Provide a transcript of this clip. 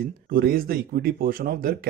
To raise the equity portion of their.